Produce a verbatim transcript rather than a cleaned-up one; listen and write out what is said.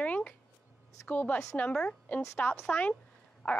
School bus number and stop sign are